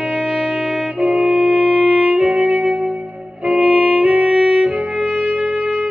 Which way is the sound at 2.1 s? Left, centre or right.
Right.